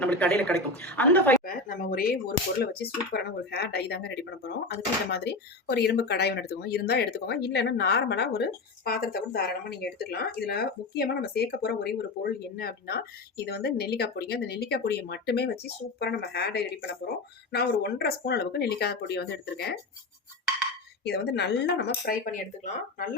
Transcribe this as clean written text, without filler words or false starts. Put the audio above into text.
நம்மளுக்கு கடையில கிடைக்கும். அந்த இப்போ நம்ம ஒரே ஒரு பொருளை வச்சு சூப்பரான ஒரு ஹேர் டை தாங்க ரெடி பண்ண போகிறோம். அதுக்கு இந்த மாதிரி ஒரு இரும்பு கடாய் ஒன்று எடுத்துக்கோங்க. இருந்தால் எடுத்துக்கோங்க, இல்லைன்னா நார்மலாக ஒரு பாத்திரத்தை கூட தாராளமாக நீங்கள் எடுத்துக்கலாம். இதில் முக்கியமாக நம்ம சேர்க்க போகிற ஒரே ஒரு பொருள் என்ன அப்படின்னா, இது வந்து நெல்லிக்காய் பொடிங்க. இந்த நெல்லிக்காய் பொடியை மட்டுமே வச்சு சூப்பராக நம்ம hair dye ready பண்ண போகிறோம். நான் ஒரு 1.5 ஸ்பூன் அளவுக்கு நெல்லிக்காய் பொடியை வந்து எடுத்திருக்கேன். இதை வந்து நல்லா நம்ம ஃப்ரை பண்ணி எடுத்துக்கலாம். நல்லா.